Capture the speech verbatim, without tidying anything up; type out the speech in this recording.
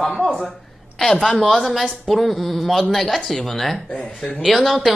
Famosa. É, famosa, mas por um modo negativo, né? É, segundo. Eu não tenho.